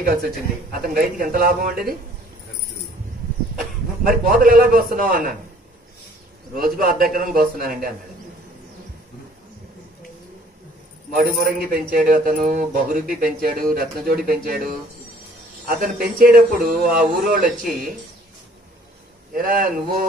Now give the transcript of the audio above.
కలిసి వచ్చింది. అతని రైతుకి ఎంత లాభం అండి ఇది? మరి కోతలు ఎలా కోస్తున్నావు అన్నాను. రోజుకు అర్ధ ఎకరం కోస్తున్నానండి అన్నాడు. మడుమురంగి పెంచాడు అతను, బహురుపి పెంచాడు, రత్నజోడి పెంచాడు. అతను పెంచేటప్పుడు ఆ ఊరోళ్ళు వచ్చి, ఎరా నువ్వు